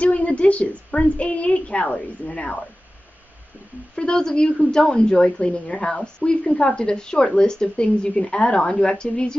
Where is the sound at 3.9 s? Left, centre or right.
Centre.